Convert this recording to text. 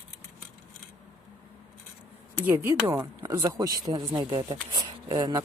Є відео, захочете, знайдете на.